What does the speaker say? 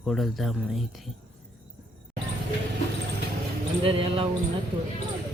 ખોડલધામ અહીંથી. અંદર એલાઉડ નહોતું.